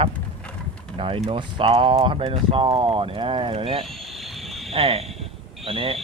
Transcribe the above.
ไดโนเสาร์ครับไดโนเสาร์เนี่ยตัวนี้ ตัวนี้